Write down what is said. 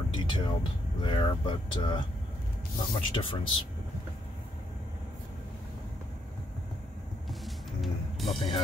Detailed there, but not much difference. Nothing happened.